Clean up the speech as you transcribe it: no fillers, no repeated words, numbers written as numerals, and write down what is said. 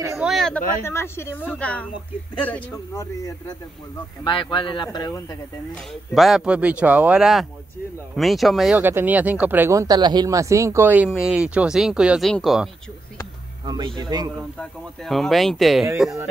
Chirimoya, tapate más chirimuca. Vaya, ¿cuál es la pregunta que tenés? Vaya, pues, bicho, ahora Micho me dijo que tenía 5 preguntas, la Gilma 5 y Micho 5 y yo 5. Son 25. Son 20.